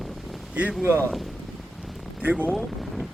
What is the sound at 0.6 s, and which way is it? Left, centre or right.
Speech, right.